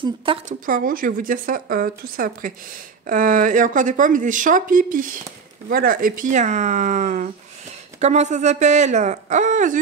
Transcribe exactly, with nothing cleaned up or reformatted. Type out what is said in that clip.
Une tarte au poireau, je vais vous dire ça, euh, tout ça après. Euh, et encore des pommes et des champipis. Voilà, et puis un... Comment ça s'appelle? Oh zut.